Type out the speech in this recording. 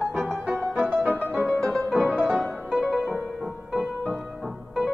(no speech)